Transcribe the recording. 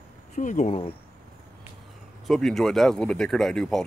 What's really going on? So hope you enjoyed that. It was a little bit Dickert. I do apologize.